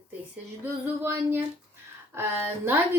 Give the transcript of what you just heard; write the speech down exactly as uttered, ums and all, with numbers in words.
Тисяч дозування. Е, На.